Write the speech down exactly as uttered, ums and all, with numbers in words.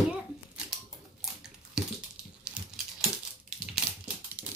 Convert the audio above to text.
Yep.